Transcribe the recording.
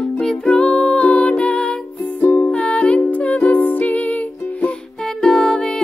We throw our nets out into the sea, and all the